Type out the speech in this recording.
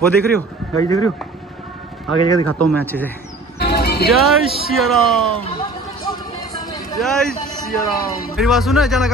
वो देख रहे हो गाइस, देख रहे हो, आगे जाकर दिखाता हूँ मैं अच्छे से। जय श्री राम, जय श्री राम। मेरी बात सुना, जाना।